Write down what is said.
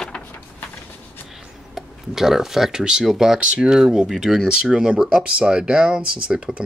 Got our factory sealed box here. We'll be doing the serial number upside down since they put them